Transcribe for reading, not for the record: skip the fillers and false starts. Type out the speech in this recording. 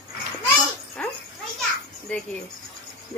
हाँ? देखिए।